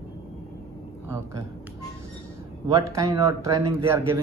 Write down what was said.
Okay. What kind of training they are giving?